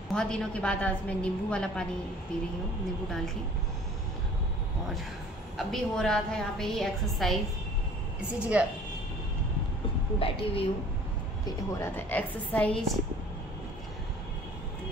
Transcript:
बहुत दिनों के बाद आज मैं नींबू वाला पानी पी रही हूँ, नींबू डाल के। और अभी हो रहा था यहाँ पे ही एक्सरसाइज, इसी जगह बैठी हुई हूँ, हो रहा था एक्सरसाइज।